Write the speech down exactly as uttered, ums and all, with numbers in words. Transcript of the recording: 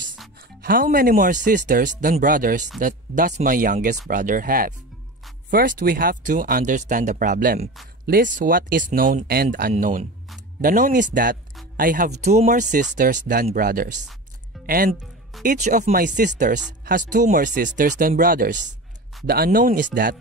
How many more sisters than brothers that does my youngest brother have? First, we have to understand the problem. List what is known and unknown. The known is that I have two more sisters than brothers. And each of my sisters has two more sisters than brothers. The unknown is that